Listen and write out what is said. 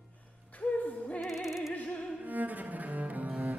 Que vois-je?